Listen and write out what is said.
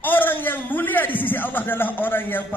Orang yang mulia di sisi Allah adalah orang yang